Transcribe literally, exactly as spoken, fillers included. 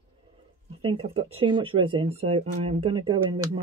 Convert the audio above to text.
I think I've got too much resin, so I am going to go in with my